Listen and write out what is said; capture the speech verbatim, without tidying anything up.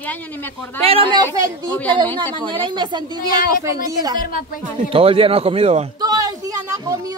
Ni me acordaba. Pero me ofendiste de una manera y me sentí bien ofendida. Todo el día no has comido, ¿va? Todo el día no ha comido.